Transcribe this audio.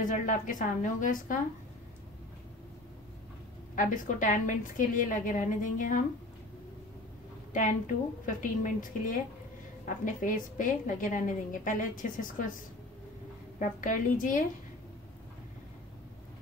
Result आपके सामने होगा इसका। अब इसको 10 मिनट्स के लिए लगे रहने देंगे हम। 10 to 15 minutes के लिए अपने फेस पे लगे रहने देंगे। पहले अच्छे से इसको रब कर लीजिए।